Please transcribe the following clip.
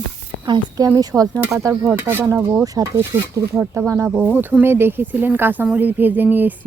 আজকে আমি সজনা পাতার ভর্তা বানাবো, সাথে শুটকির ভর্তা বানাবো। প্রথমে দেখেছিলেন কাঁচামরিচ ভেজে নিয়েছি।